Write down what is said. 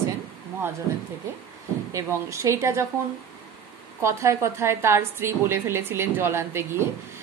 মহাজনের থেকে, এবং সেইটা যখন কথায় কথায় তার স্ত্রী বলে ফেলেছিলেন জল আনতে গিয়ে।